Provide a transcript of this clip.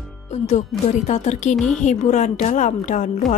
Untuk berita terkini hiburan dalam dan luar.